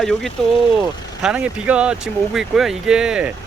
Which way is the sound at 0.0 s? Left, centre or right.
Centre.